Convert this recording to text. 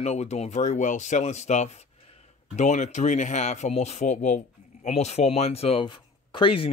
Know we're doing very well, selling stuff, doing a 3.5, almost 4, well, almost 4 months of craziness.